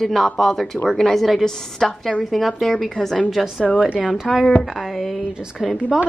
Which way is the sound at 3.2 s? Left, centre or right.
Centre.